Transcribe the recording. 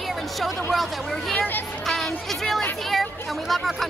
Here and show the world that we're here and Israel is here and we love our country.